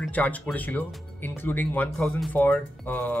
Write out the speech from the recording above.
Charge করেছিল, including 1000 for.